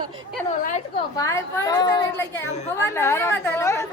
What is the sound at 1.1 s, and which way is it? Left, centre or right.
A woman's voice, centre.